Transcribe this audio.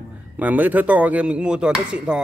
Mà mấy thớt to kia mình mua toàn thớt xịn to.